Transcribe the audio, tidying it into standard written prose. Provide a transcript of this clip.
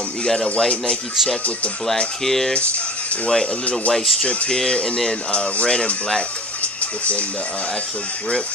You got a white Nike check with the black here, a little white strip here, and then red and black within the actual grip.